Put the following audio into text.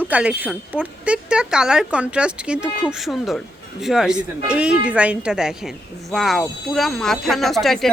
Collection, প্রত্যেকটা colour contrast কিন্তু খুব সুন্দর। ভিউয়ার্স, এই ডিজাইনটা দেখেন, ওয়াও, পুরো মাথা নষ্ট একটা।